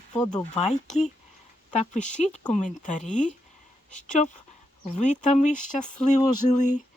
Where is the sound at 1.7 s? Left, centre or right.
Centre.